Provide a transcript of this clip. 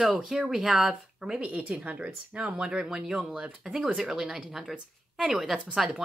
So here we have, or maybe 1800s. Now I'm wondering when Jung lived. I think it was the early 1900s. Anyway, that's beside the point.